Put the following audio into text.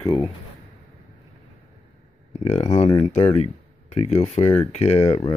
Cool. Got 130 picofarad cap right